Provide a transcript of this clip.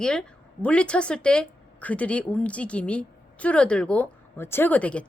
물리쳤을 때 그들이 움직임이 줄어들고 제거되겠죠.